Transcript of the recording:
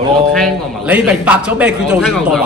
我聽過某你明白咗咩叫做現代？